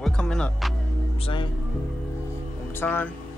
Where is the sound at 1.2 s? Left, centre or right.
Centre.